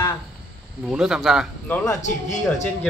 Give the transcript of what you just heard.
14 nước tham gia. Nó là chỉ ghi ở trên cái.